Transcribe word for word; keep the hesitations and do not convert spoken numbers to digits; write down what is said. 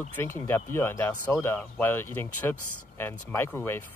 Drinking their beer and their soda while eating chips and microwave.